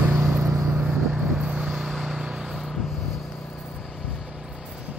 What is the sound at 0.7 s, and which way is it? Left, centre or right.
Vehicle, centre.